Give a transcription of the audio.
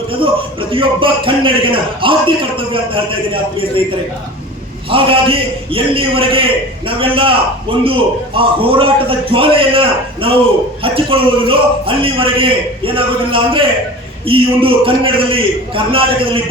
ಅದು ಪ್ರತಿಯೊಬ್ಬ ಕನ್ನಡಿಗನ ಆದ್ಯ ಕರ್ತವ್ಯ ಅಂತ ಹೇಳ್ತಾ ಇದ್ದೀನಿ ಆತ್ಮೀಯ ಸ್ನೇಹಿತರೆ. ಹಾಗಾಗಿ ಎಲ್ಲಿವರೆಗೆ ನಾವೆಲ್ಲ ಒಂದು ಆ ಹೋರಾಟದ ಜ್ವಾಲೆಯನ್ನ ನಾವು ಹಚ್ಚಿಕೊಳ್ಳುವುದಿಲ್ಲೋ, ಅಲ್ಲಿವರೆಗೆ ಏನಾಗೋದಿಲ್ಲ ಅಂದ್ರೆ ಈ ಒಂದು ಕನ್ನಡದಲ್ಲಿ, ಕರ್ನಾಟಕದಲ್ಲಿ.